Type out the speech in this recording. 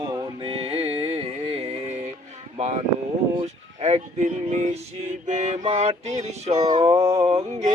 মনে। মানুষ একদিন মিশিবে মাটির সঙ্গে।